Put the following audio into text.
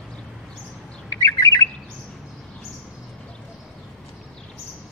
(no speech)